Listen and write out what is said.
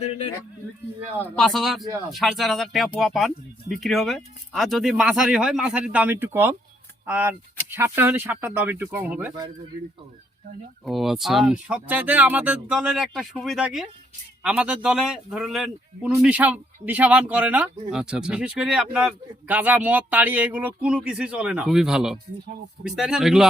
5000, 4500 টাকা পোয়া পান বিক্রি হবে। আর যদি মাঝারি হয়, মাঝারির দাম একটু কম, আর সাপটা হলে সাপটার দাম একটু কম হবে। ও আচ্ছা। আর সবচাইতে আমাদের দলের একটা সুবিধা কি, আমাদের দলে ধরলেন কোনো নেশাবান করে না। আচ্ছা আচ্ছা। বিশেষ করে আপনার গাঁজা, মদ, তাড়ি এগুলো কোনো কিছুই চলে না। খুবই ভালো। বুঝতে পারছেন? এগুলো।